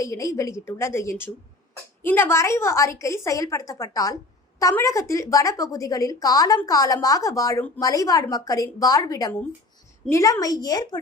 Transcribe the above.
வெளியிட்டுள்ளது என்றும், இந்த வரைவு அறிக்கை செயல்படுத்தப்பட்டால் தமிழகத்தில் வனப்பகுதிகளில் காலம் காலமாக வாழும் மலைவாழ் மக்களின் வாழ்விடமும் நிலைமை ஏற்படும்.